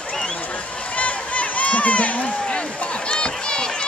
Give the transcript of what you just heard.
Second down and 5.